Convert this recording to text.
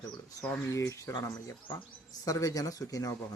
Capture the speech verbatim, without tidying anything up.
ಸ್ವಾಮಿಯೇ ಶರಣಮಯ್ಯಪ್ಪ. ಸರ್ವೇ ಜನ ಸುಖಿನೋ ಭವಂತು.